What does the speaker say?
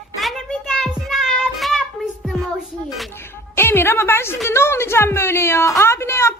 Ben de bir tanesini abime yapmıştım o şeyi. Emir ama ben şimdi ne olacağım böyle ya? Abi ne yaptı?